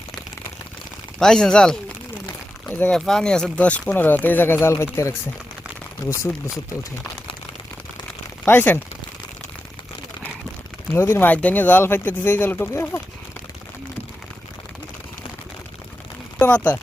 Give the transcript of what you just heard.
পাইছেন জাল? এই জায়গায় পানি আছে 10-15 হাত, এই জায়গায় জাল পাইতে রাখছে, বুসুত বুসুত উঠে। পাইছেন? নদীর মাঝ নিয়ে জাল পাইতে দিছে, এই জাল টোকে মাথা।